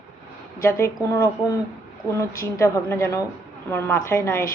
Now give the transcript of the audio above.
যাতে কোনো রকম কোনো চিন্তা ভাবনা যেন আমার মাথায় না এসে।